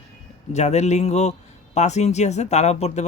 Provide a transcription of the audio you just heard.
যাদের লিঙ্গ 5 ইঞ্চি আছে তারাও পড়তে।